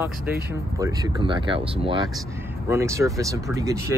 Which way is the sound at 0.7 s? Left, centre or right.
Centre.